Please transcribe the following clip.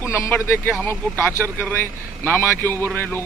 Number दे के हमको torture कर रहे हैं, नामा क्यों बोल रहे हैं लोग।